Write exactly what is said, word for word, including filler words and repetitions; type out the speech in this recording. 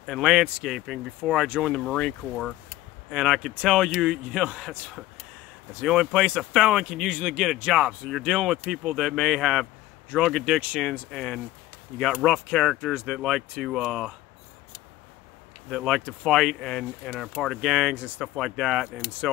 and landscaping before I joined the Marine Corps. And I could tell you, you know, that's, that's the only place a felon can usually get a job. So you're dealing with people that may have drug addictions, and you got rough characters that like to, uh, that like to fight and, and are part of gangs and stuff like that. And so